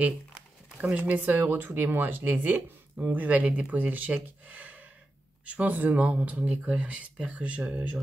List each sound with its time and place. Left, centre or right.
0.7 s speech: right